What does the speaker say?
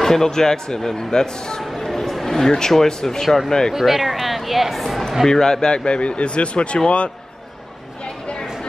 Kendall Jackson, and that's your choice of Chardonnay, correct? We better, yes. Be right back, baby. Is this what you want? Yeah, you better.